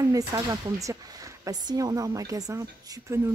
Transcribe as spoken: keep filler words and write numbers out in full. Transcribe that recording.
De messages, hein, pour me dire bah, si on est en magasin, tu peux nous